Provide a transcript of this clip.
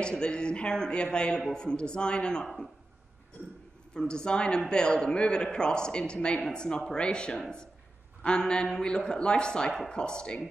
That is inherently available from design and build and move it across into maintenance and operations. And then we look at life cycle costing.